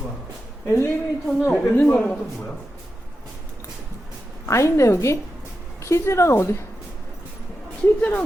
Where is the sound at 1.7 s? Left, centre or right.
Left.